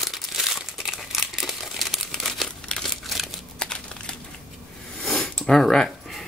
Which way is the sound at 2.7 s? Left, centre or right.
Centre.